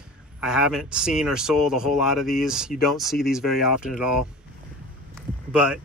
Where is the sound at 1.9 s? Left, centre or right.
Left.